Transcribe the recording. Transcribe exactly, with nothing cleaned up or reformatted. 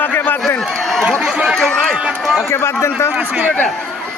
ওকে বাদ দেন, ওকে বাদ দেন তো।